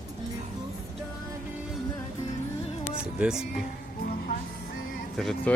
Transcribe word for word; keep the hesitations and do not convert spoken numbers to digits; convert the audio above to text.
Сиди собі. Територія.